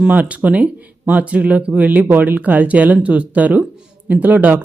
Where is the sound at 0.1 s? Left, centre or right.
Right.